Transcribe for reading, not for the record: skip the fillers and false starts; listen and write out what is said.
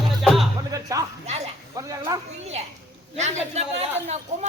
மகாராஜா. குரல் கேட்டுச்சா? யாரு? குரல் கேட்கலாம்? இல்லையே. நாங்க இந்த பாத்து குமார்.